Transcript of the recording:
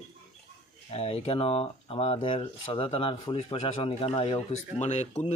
এখানেও আমাদের সদর থানার পুলিশ প্রশাসন এখানে আইয়া অফিস। মানে কোন?